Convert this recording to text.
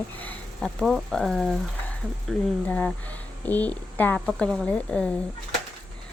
അപ്പോൾ എന്താ ഈ ടാപ്പൊക്കെ ഞങ്ങൾ.